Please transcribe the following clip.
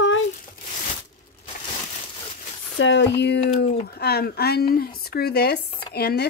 So you unscrew this and this.